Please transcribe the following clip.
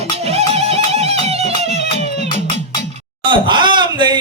ஆம்.